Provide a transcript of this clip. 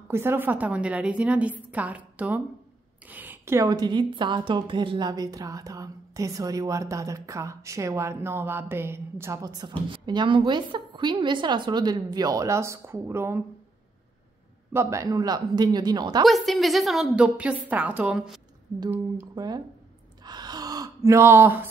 Questa l'ho fatta con della resina di scarto che ho utilizzato per la vetrata. Tesori, guardate qua. Cioè, guarda, no, vabbè, non ce la posso fare. Vediamo questa. Qui invece era solo del viola scuro. Vabbè, nulla degno di nota. Queste invece sono doppio strato. Dunque. No,